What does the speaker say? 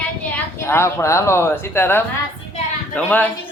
હા, પણ હાલો હવે સીતારામ. હા, સીતારામ. તમાર?